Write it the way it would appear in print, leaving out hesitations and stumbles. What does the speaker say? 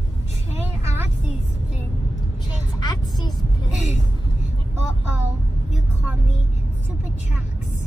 Train axis pin. Train axis pin. Uh-oh, you call me Super Tracks.